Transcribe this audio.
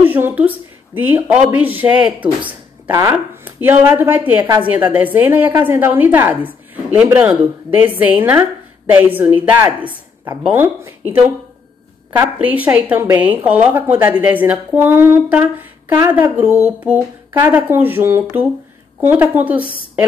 Conjuntos de objetos, tá? E ao lado vai ter a casinha da dezena e a casinha da unidades. Lembrando, dezena, 10 unidades, tá bom? Então, capricha aí também, coloca a quantidade de dezena, conta cada grupo, cada conjunto, conta quantos